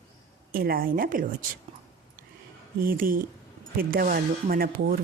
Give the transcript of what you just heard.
ఎలా అయినా పిలవచ్చు. ఇది పెద్దవాళ్ళు మన పూర్వ.